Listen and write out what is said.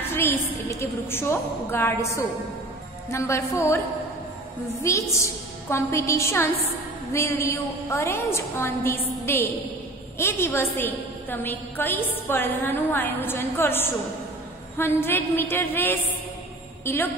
Trees, એટલે કે વૃક્ષો ઉગાડશો. Number 4, which competitions will you arrange on this day? એ દિવસે તમે કઈ સ્પર્ધાનું આયોજન કરશો? 100 meter race.